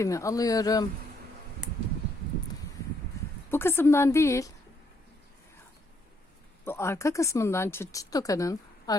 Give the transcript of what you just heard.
İpimi alıyorum. Bu kısımdan değil, bu arka kısmından çıt çıt tokanın.